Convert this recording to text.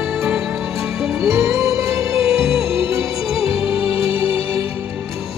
또 눈에.